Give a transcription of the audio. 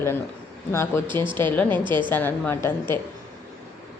నాకు వచ్చిన స్టైల్లో నేను చేశాను అనమాట, అంతే.